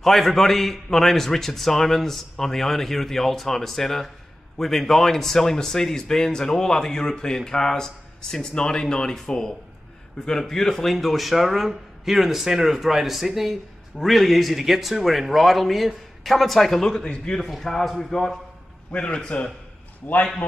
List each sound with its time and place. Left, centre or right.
0.0 s a man's voice: centre
17.5 s a man's voice: centre
18.9 s a man's voice: left